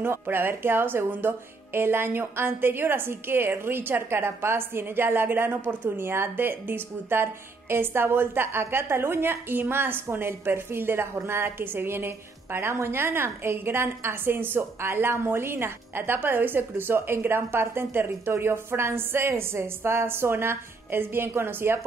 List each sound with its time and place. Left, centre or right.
0.0 s a woman's voice: right